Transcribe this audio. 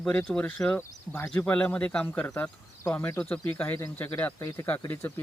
बरेच वर्ष भाजीपाल्यामध्ये काम करतात. टोमॅटोचं पीक आहे त्यांच्याकडे, आत्ता इथे काकडीचं पीक.